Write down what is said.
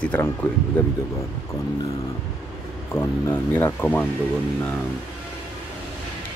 Tranquillo, capito? Mi raccomando, con.